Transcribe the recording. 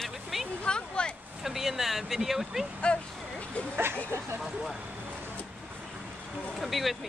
With me? Huh? What? Come be in the video with me? Oh, sure. Come be with me.